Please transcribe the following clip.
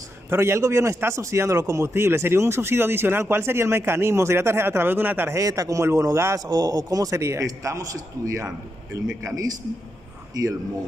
Pero ya el gobierno está subsidiando los combustibles. ¿Sería un subsidio adicional? ¿Cuál sería el mecanismo? ¿Sería a través de una tarjeta como el Bonogas o cómo sería? Estamos estudiando el mecanismo y el monto.